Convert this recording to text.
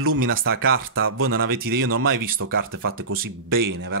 Illumina sta carta, voi non avete idea, io non ho mai visto carte fatte così bene, veramente.